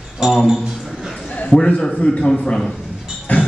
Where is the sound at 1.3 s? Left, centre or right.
Left.